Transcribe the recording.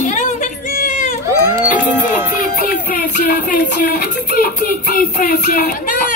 여러분 박수! Fragile, fragile, fragile.